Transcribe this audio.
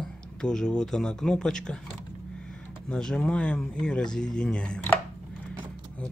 Тоже вот она кнопочка. Нажимаем и разъединяем. Вот.